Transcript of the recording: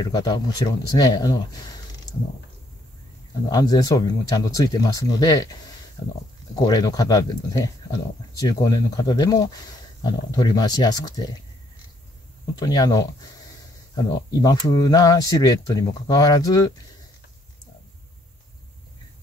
る方はもちろんですね、安全装備もちゃんとついてますので、高齢の方でもね、中高年の方でも、取り回しやすくて、本当に今風なシルエットにもかかわらず、